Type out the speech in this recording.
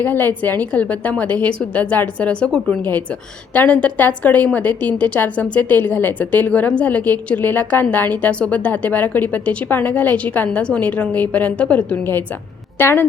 घालायचे आणि खलबत्त्यामध्ये हे सुद्धा जाडसर असं कुटून घ्यायचं. त्यानंतर त्याच कढईमध्ये 3 ते 4 चमचे तेल घालायचं. तेल गरम झालं की एक चिरलेला कांदा आणि त्यासोबत 10 ते 12 कढीपत्त्याची पानं घालायची. कांदा सोनेरी रंग येईपर्यंत परतून घ्यायचा. त्यानंतर.